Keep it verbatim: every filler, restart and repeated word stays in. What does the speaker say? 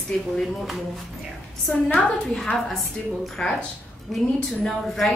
Stable, it won't move. Yeah. So now that we have a stable crutch, we need to now write.